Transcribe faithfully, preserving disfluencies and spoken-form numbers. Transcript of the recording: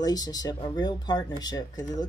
Relationship, a real partnership, because it looks